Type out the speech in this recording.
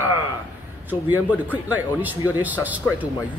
So remember to click like on this video, then subscribe to my